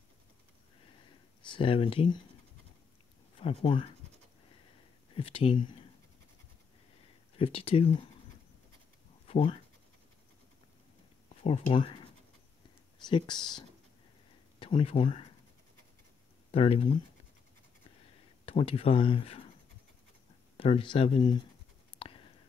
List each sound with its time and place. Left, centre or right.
1.4 s speech: centre
3.3 s speech: centre
5.1 s speech: centre
7.3 s speech: centre
9.3 s speech: centre
11.4 s speech: centre
16.5 s speech: centre
18.4 s speech: centre
20.5 s speech: centre
21.9 s a sound: centre